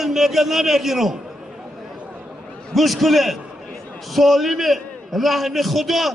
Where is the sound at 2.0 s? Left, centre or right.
Right.